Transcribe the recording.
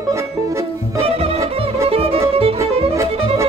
(no speech)